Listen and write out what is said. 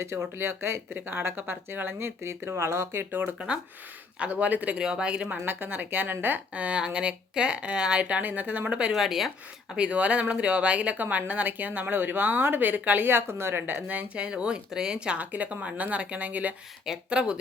ചോട്ടിലൊക്കെ ഇത്തിരി കാടൊക്കെ പറിച്ച് കളഞ്ഞ് ഇത്തിരി ഇത്തിരി വളമൊക്കെ ഇട്ട് കൊടുക്കണം. അതുപോലെ ഇത്തിരി ഗ്രോ ബാഗിൽ മണ്ണൊക്കെ നിറയ്ക്കാനുണ്ട്. അങ്ങനെയൊക്കെ ആയിട്ടാണ് ഇന്നത്തെ നമ്മുടെ പരിപാടിയെ. അപ്പോൾ ഇതുപോലെ നമ്മൾ ഗ്രോ ബാഗിലൊക്കെ മണ്ണ് നിറയ്ക്കാൻ നമ്മളെ ഒരുപാട് പേര് കളിയാക്കുന്നവരുണ്ട്. എന്താണെന്ന് വെച്ചാൽ, ഓ ഇത്രയും ചാക്കിലൊക്കെ മണ്ണ് നിറയ്ക്കണമെങ്കിൽ എത്ര